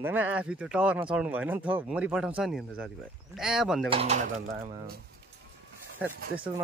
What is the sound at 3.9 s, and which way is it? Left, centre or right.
Speech, right.